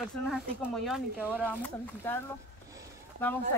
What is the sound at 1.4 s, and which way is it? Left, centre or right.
Speech, centre.